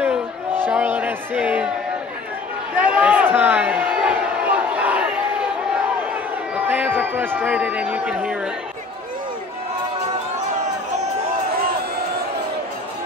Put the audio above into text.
Charlotte SC is tied. The fans are frustrated and you can hear it.